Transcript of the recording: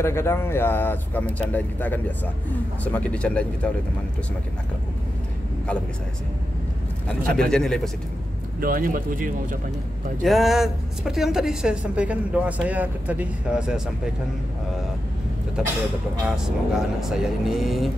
Kadang-kadang ya suka mencandain kita kan biasa. Semakin dicandain kita oleh teman itu semakin akrab hubungan kita. Kalau bagi saya sih. Nanti ambil aja nilai positif. Doanya buat Uji mau ucapannya, Pak Haji. Ya seperti yang tadi saya sampaikan, doa saya tadi saya sampaikan, tetap saya berdoa semoga anak saya ini.